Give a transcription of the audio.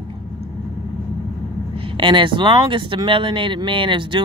And as long as the melanated man is doing